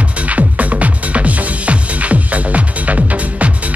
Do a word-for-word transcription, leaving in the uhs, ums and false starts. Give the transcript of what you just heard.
(no speech)